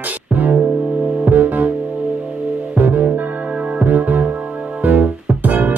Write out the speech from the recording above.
(no speech)